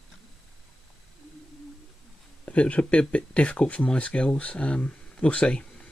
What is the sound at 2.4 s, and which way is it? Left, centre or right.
Speech, left.